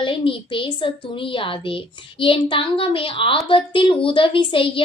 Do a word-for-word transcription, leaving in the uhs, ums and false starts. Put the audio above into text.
நீ பேச துணியாதே. என் தங்கமே, ஆபத்தில் உதவி செய்ய.